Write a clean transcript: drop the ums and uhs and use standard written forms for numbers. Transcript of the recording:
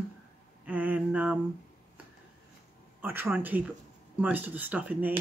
And I try and keep most of the stuff in there.